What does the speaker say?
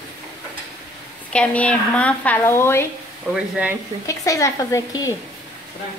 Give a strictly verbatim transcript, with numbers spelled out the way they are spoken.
Que a minha irmã fala oi. Oi, gente. O que que vocês vão fazer aqui?